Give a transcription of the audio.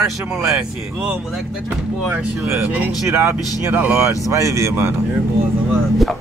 Porsche, moleque. Ô, o moleque tá de Porsche hoje, hein? Vamos tirar a bichinha da loja, você vai ver, mano. Nervosa, mano.